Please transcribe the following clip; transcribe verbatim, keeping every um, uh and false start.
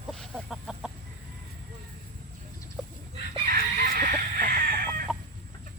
(no speech)